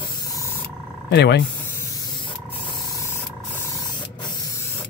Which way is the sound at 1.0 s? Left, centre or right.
Left.